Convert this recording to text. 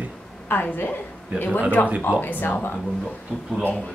Ah, is it? Yeah, it won't drop off itself. It won't drop too long.